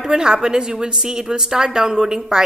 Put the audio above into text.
What will happen is you will see it will start downloading